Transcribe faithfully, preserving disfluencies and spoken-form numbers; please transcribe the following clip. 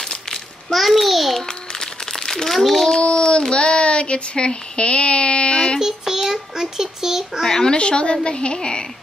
Mommy. Mommy. Ooh, look, it's her hair. Auntie T, Auntie T. All right, I'm gonna show them the hair.